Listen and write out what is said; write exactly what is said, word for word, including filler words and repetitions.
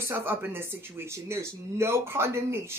Yourself up in this situation. There's no condemnation.